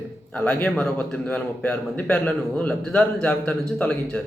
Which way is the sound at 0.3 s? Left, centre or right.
Centre.